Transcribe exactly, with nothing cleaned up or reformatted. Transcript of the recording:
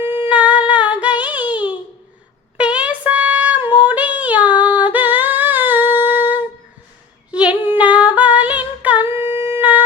கண்ணழகை பேச முடியாது, என்னவளின் கண்ண.